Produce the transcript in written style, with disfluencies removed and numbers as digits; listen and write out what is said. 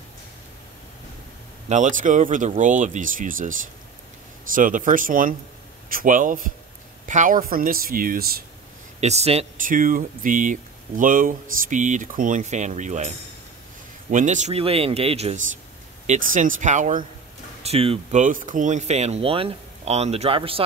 Now let's go over the role of these fuses. So the first one, 12, power from this fuse is sent to the low speed cooling fan relay. When this relay engages, it sends power to both cooling fan 1 on the driver's side.